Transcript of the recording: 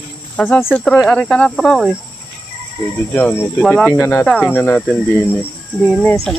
Asan si Troy? Ari ka na, Troy. Pwede dyan. O, titingnan natin, tingnan natin din eh. Dine, sa